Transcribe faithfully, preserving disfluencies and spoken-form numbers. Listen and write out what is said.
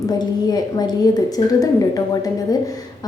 വലിയ വലിയത്, ചെറുതുണ്ട് കേട്ടോ കോട്ടന്റെത്.